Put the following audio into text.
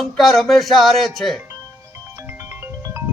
અહંકાર હંમેશા હારે છે.